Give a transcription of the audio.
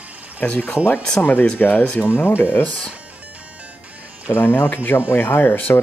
As you collect some of these guys, you'll notice that I now can jump way higher. So it